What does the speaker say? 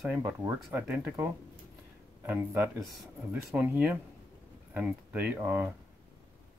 Same but works identical, and that is this one here, and they are.